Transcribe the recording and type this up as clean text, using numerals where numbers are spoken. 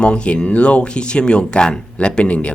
มองเห็นโลกที่เชื่อมโยงกันและเป็นหนึ่งเดียว